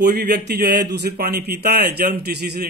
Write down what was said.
कोई भी व्यक्ति जो है दूषित पानी पीता है, जर्म डिसीज।